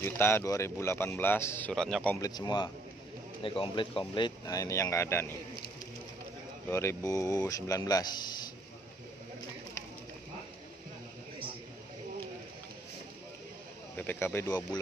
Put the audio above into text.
Juta 2018, suratnya komplit semua. Ini komplit, komplit. Nah, ini yang nggak ada nih. 2019. BPKB 2 bulan.